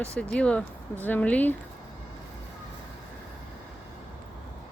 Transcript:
Сиділо в землі.